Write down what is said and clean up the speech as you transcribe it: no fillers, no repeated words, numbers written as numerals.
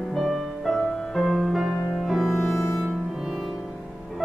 (no speech)